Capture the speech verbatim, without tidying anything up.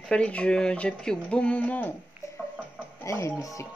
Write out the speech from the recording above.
Fallait que j'appuie au bon moment. Eh, mais c'est